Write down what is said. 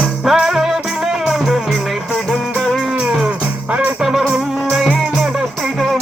நாளைய தினம் ஒன்று நினைத்திடுங்கள், அழைத்தவர் உன்னை நடத்திடுவார்.